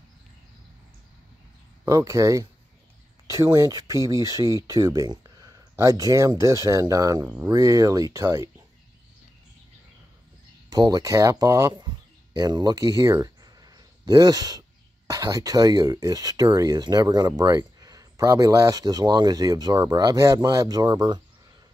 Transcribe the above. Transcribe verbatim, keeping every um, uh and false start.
Okay, two inch P V C tubing. I jammed this end on really tight. Pull the cap off, and looky here. This, I tell you, is sturdy. It's never gonna break. Probably last as long as the absorber. I've had my absorber.